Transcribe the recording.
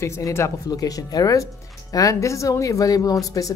Fix any type of location errors. And this is only available on specific